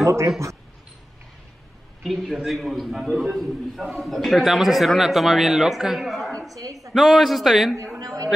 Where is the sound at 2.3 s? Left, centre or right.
Centre.